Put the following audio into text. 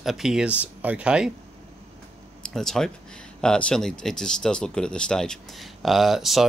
Appears okay. Let's hope. Certainly, it just does look good at this stage. So.